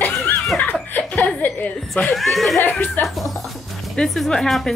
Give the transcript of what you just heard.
Because it is. They're so long. This is what happens.